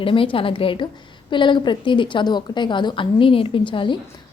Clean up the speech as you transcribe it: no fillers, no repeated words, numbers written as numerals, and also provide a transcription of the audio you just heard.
చాలా గ్రేట్. పిల్లలకు ప్రతిదీ చదువు ఒక్కటే కాదు, అన్నీ నేర్పించాలి.